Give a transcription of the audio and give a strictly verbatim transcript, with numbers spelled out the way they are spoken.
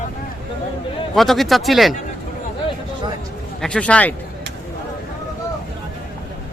কত কি চাচ্ছিলেন? একশো ষাট।